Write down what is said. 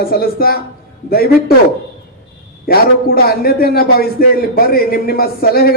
ಸಲ್ಲಿಸ್ತಾ, ದಯವಿಟ್ಟು ಯಾರು ಕೂಡ ಅನ್ಯತೆಯನ್ನ ಭಾವಿಸದೆ ಇಲ್ಲಿ ಬರ್ರಿ, ನಿಮ್ಮ ನಿಮ್ಮ ಸಲಹೆಗಳು.